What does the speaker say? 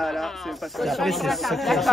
Là, c'est pas ça. Après, c'est secret.